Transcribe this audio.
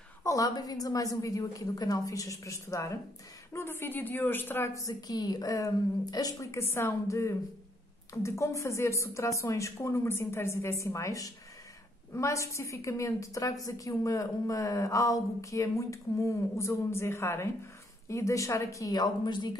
Olá, bem-vindos a mais um vídeo aqui do canal Fichas para Estudar. No vídeo de hoje trago-vos aqui a explicação de como fazer subtrações com números inteiros e decimais. Mais especificamente, trago-vos aqui algo que é muito comum os alunos errarem e deixar aqui algumas dicas.